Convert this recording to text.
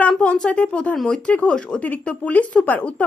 গ্রাম পঞ্চায়েতের প্রধান মৈত্রী ঘোষ, অতিরিক্ত পুলিশ সুপার উত্তম।